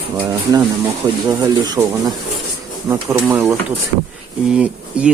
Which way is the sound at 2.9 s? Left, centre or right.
Centre.